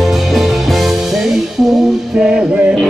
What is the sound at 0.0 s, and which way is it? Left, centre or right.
Music, centre.